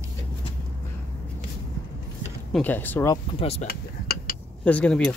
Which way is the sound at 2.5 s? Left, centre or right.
Centre.